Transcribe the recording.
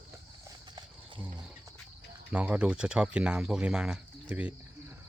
โอ้ น้องก็ดูจะชอบกินน้ำพวกนี้มากนะพี่พี่